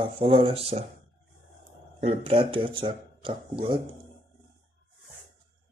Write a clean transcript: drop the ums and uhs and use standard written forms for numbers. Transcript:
Followersa ili pratioca, kako god.